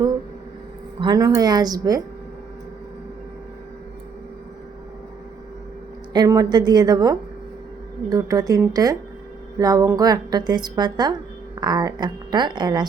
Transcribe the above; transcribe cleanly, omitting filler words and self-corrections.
ঘন হয়ে আসবে। এর মধ্যে দিয়ে দেবো দুটো তিনটে লবঙ্গ, একটা তেজপাতা আর একটা এলাচ।